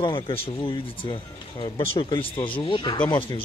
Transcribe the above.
Странно, конечно, вы увидите большое количество животных, домашних.